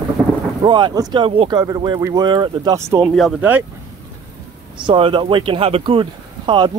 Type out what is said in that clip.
Right, let's go walk over to where we were at the dust storm the other day so that we can have a good hard